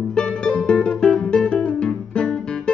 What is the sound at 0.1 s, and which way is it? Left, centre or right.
Music, centre.